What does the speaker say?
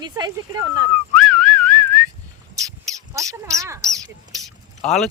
నీ సైజు ఇక్కడే ఉన్నారు. వస్తున్నావా? ఆలో.